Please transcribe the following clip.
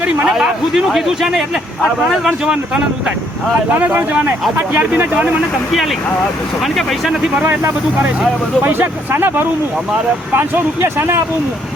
મને બાપ સુધીનું કીધું છે ને, એટલે આ ત્રણે ત્રણ જવાન, ત્રણે ઉતાર, આ ત્રણે ત્રણ જવાને, આ ટીઆરબી ના જવાને મને ધમકી આલી, મને કે પૈસા નથી ભરવા એટલે આ બધું કરે છે. પૈસા શાના ભરું હું? તમારે 500 રૂપિયા શાના આપું હું?